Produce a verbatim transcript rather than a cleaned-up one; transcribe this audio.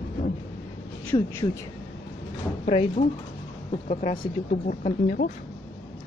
Чуть-чуть пройду. Тут как раз идет уборка номеров.